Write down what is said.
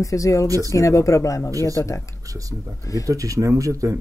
Fyziologický nebo problémový, je to tak? Přesně tak. Vy totiž nemůžete